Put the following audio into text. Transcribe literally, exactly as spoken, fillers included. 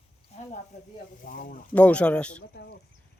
બહુ સરસ.